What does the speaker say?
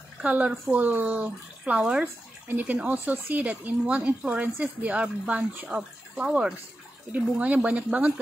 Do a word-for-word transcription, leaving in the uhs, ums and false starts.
Colorful flowers, and you can also see that in one inflorescence there are bunch of flowers. Jadi bunganya banyak banget.